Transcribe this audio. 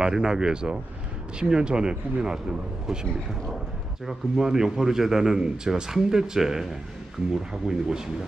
마련하기 위해서 10년 전에 꾸며놨던 곳입니다. 제가 근무하는 영파의료재단은 제가 3대째 근무를 하고 있는 곳입니다.